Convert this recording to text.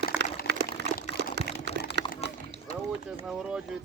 За участь нагороджується.